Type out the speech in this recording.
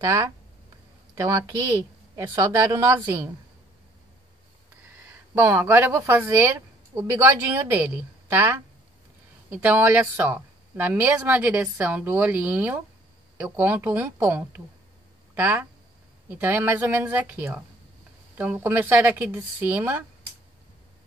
Tá? Então, aqui é só dar o nozinho. Bom, agora eu vou fazer o bigodinho dele, tá? Então, olha só, na mesma direção do olhinho, eu conto um ponto, tá? Então, é mais ou menos aqui, ó. Então, vou começar aqui de cima.